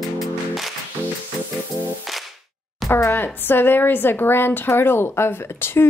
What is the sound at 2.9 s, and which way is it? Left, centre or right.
A woman's voice, left.